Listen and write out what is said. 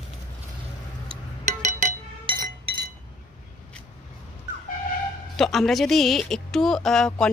তো আমরা যদি একটু।